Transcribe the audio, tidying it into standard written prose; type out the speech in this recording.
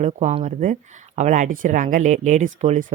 கோவம் வருது. அவளை அடிச்சிடுறாங்க. Ladies police.